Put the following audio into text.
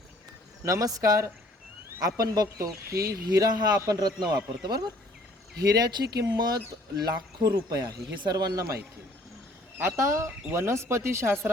नमस्कार. आपण बघतो की हिरा हा आपण रत्न वापरतो, बरोबर? हिऱ्याची किंमत लाखो रुपये आहे हे सर्वांना माहिती आहे. आता वनस्पतीशास्त्र.